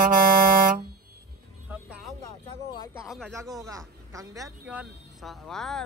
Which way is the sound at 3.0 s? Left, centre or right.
Centre.